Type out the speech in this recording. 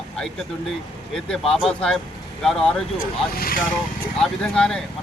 ఐక్యత ఉండి అయితే బాబాసాహెబ్ గారు ఆ రోజు ఆశించారో ఆ విధంగానే.